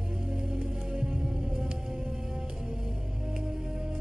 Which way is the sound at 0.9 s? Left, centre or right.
Right.